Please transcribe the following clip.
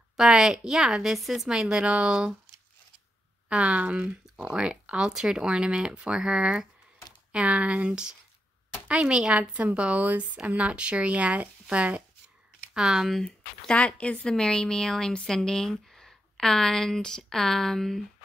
But yeah, this is my little altered ornament for her. And I may add some bows. I'm not sure yet, but that is the Merry Mail I'm sending. And